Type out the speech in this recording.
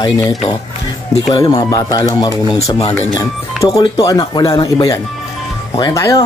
Na ito. Hindi ko alam, yung mga bata lang marunong sa mga ganyan. Chocolate to, anak, wala nang iba yan. Okay tayo.